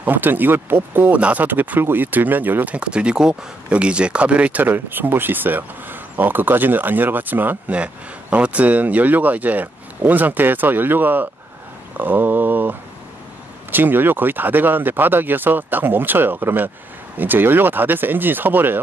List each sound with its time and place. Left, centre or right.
0.0 s speech: right